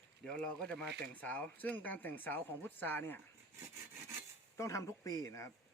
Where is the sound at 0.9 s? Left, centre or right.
Right.